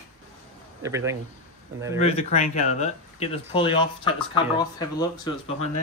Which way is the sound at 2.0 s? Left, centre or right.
Centre.